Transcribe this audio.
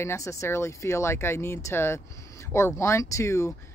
I necessarily feel like I need to or want to